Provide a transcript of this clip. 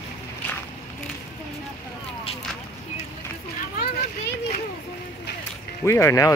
We are now